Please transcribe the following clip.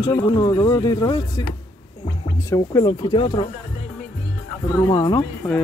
Sono davvero dei traversi. Siamo qui all'anfiteatro romano.